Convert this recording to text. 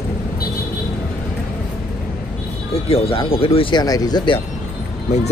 Cái kiểu dáng của cái đuôi xe này thì rất đẹp. Mình